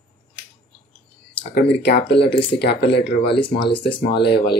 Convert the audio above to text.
అక్కడ మీరు capital letter ఇస్తే క్యాపిటల్ లెటర్ ఇవ్వాలి, స్మాల్ ఇస్తే స్మాల్ ఇవ్వాలి.